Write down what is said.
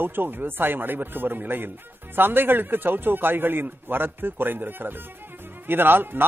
சௌசௌ விவசாயம் நடைபெற்று வரும் நிலையில் சந்தைகளுக்கு சௌசௌ காய்களின் வரத்து குறைந்திருக்கிறது. இதனால்